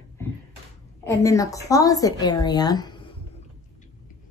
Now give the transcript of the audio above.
And then the closet area.